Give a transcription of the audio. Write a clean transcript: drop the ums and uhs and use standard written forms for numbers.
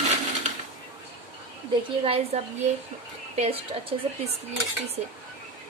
देखिए गाइस, अब ये पेस्ट अच्छे से पीसे।